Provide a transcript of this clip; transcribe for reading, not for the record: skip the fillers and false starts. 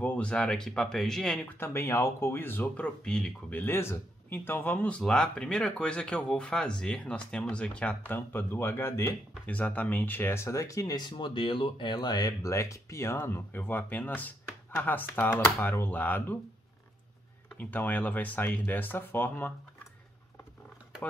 Vou usar aqui papel higiênico, também álcool isopropílico, beleza? Então vamos lá, primeira coisa que eu vou fazer, nós temos aqui a tampa do HD, exatamente essa daqui, nesse modelo ela é Black Piano, eu vou apenas arrastá-la para o lado, então ela vai sair dessa forma.